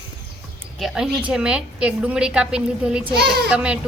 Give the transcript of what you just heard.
કે અહીં છે મેં એક ડુંગળી કાપીને લીધેલી છે, એક ટમેટું.